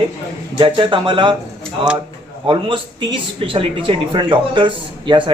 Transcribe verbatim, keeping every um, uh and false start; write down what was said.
ज्याच्यात आम्हाला ऑलमोस्ट तीस स्पेशालिटीचे डिफरंट डॉक्टर्स यासाठी.